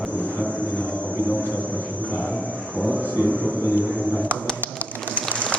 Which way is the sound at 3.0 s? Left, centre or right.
Right.